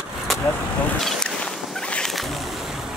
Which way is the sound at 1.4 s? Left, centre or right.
Left.